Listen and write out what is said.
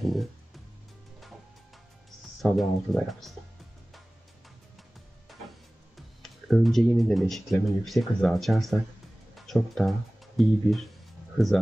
Sabah 6'da yapsın. Önce yeniden eşitleme yüksek hıza açarsak çok daha iyi bir hıza.